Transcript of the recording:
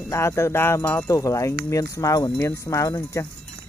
ដើរទៅដើរមក ទោះកន្លែងមានស្មៅមិនមានស្មៅហ្នឹងអញ្ចឹង។